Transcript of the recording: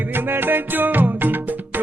திருநடஜோதி.